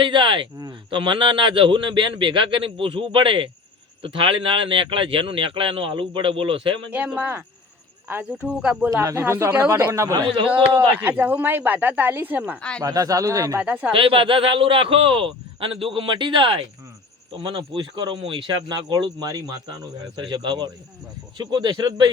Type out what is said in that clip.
થઈ જાય તો મને ના જહુ ને બેન ભેગા કરીને પૂછવું પડે તો થાળી નાળે નેકળા જેનું નેકળા એનું હાલવું પડે. બોલો છે મંજૂર? એમાં આ જૂઠું કા બોલો? આપણે ના, જૂઠું તો આપણે પાટ હાચું કેવું કે? હા, પર ના બોલાય. હું જહુ બોલું પાછી. આ જહુ મારી બાધા તાલી છે માં. બાધા ચાલુ છે ને? હા, બાધા ચાલુ છે. તો એ બાધા ચાલુ રાખો અને દુઃખ મટી જાય તો મને પૂછ કરો, હું હિસાબ ના ખોલું તો મારી માતાનો વેણ છે બાબા. શું કહું દશરથભાઈ?